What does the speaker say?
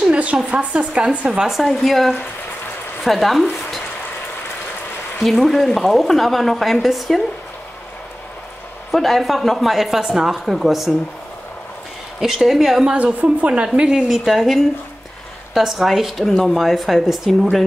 Ist schon fast das ganze Wasser hier verdampft. Die Nudeln brauchen aber noch ein bisschen. Wird einfach noch mal etwas nachgegossen. Ich stelle mir immer so 500 Milliliter hin. Das reicht im Normalfall, bis die Nudeln